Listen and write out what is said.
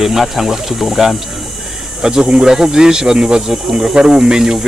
Mwatangura kutubwira umugambi. Bazokungura ko byinshi, abantu bazokungura ko ari ubumenyi.